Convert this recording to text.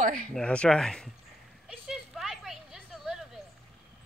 That's right. It's just vibrating just a little bit.